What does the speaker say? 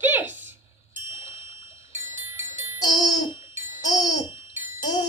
This.